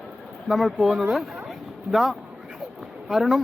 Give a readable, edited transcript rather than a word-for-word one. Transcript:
നമ്മൾ പോകുന്നത്. ഇതാ അരുണും.